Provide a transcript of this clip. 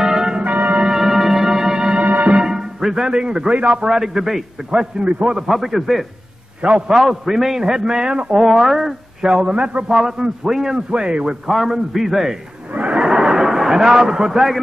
Presenting the great operatic debate, the question before the public is this. Shall Faust remain head man, or shall the Metropolitan swing and sway with Carmen's Bizet? And now the protagonist.